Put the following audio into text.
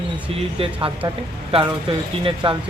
সিঁড়ির যে ছাদ থাকে তার হচ্ছে টিনের চাল।